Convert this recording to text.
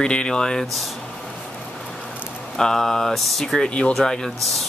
Dandelions, Secret Evil Dragons.